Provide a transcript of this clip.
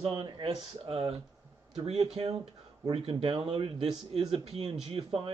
S3 account, or you can download it. This is a PNG file.